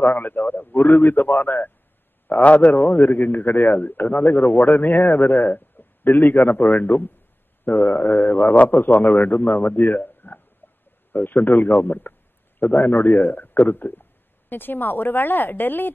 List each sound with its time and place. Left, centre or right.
0.0 s a man's voice: left
10.6 s a sound: left
11.1 s a man's voice: left